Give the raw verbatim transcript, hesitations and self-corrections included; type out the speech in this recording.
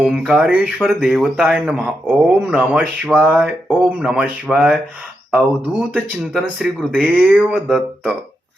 ओंकारेश्वर देवताय नमः. ओम नमः शिवाय, ओम नमः शिवाय. अवधूत चिंतन श्री गुरुदेव दत्त.